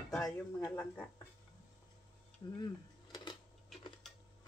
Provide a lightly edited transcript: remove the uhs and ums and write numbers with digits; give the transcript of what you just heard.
Tayo mga langga.